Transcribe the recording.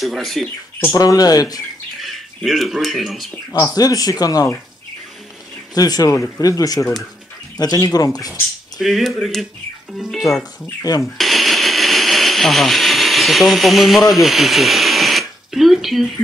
В России. Управляет. Между прочим, нам. А, следующий канал. Следующий ролик, предыдущий ролик. Это не громкость. Привет, дорогие. Так, М. Ага. Это он, по-моему, радио включил. Bluetooth.